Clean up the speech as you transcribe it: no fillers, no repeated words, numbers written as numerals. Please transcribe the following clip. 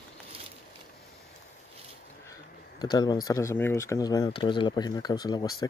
¿Qué tal? Buenas tardes, amigos que nos ven a través de la página Cápsula Huasteca.